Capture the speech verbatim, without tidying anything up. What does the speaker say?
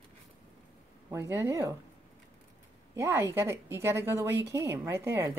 What are you gonna do? Yeah, you gotta, you gotta go the way you came, right there.